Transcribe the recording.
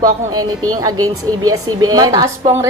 Po akong anything against ABS-CBN. Mataas po ang